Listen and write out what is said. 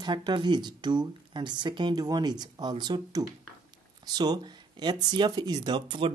Factor is 2 and second one is also 2. So HCF is the